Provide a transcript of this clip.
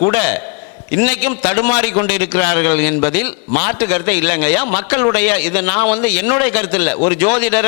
கூட இன்னைக்கும் தடுமாறி கொண்டிருக்கிறார்கள் என்பதில் மாற்று கருத்தை இல்லைங்கய்யா. மக்களுடைய இது நான் வந்து என்னுடைய கருத்து இல்லை, ஒரு ஜோதிடர்.